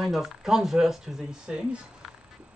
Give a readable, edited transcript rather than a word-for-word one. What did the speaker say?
Of converse to these things.